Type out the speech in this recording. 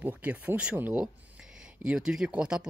Porque funcionou. E eu tive que cortar por